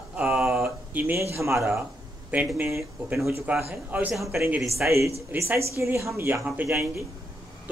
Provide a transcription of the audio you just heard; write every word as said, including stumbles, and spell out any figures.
आ, image हमारा paint में open हो चुका है और इसे हम करेंगे रिसाइज। रिसाइज के लिए हम यहाँ पे जाएंगे।